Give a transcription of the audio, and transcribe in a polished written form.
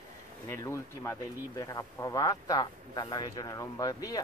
Nell'ultima delibera approvata dalla Regione Lombardia.